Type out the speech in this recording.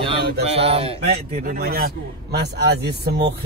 Udah sampai di rumahnya Mas Aziz Semukhi.